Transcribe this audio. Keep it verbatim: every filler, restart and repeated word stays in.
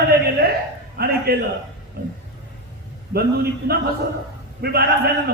गेले आणि केलं. बंधूंनी पुन्हा फसवलं. मी बारा सांगितलं.